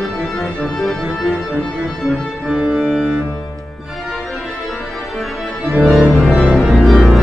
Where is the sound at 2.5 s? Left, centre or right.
Centre.